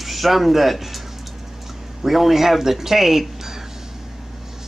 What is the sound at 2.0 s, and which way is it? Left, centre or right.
Speech, centre.